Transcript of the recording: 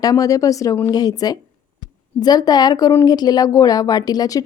ताटामध्ये पसरवून घ्यायचं आहे. जर तयार करून घेतलेला गोळा वाटीला.